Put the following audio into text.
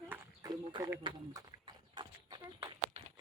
মুখটা দেখো।